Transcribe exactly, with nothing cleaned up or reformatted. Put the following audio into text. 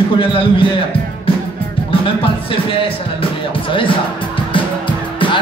Combien de la Louvière? On n'a même pas le C P S à la Louvière, vous savez ça?